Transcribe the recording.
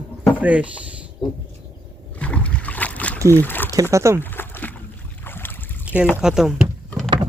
Fresh. কি খেল খতম? খেল খতম।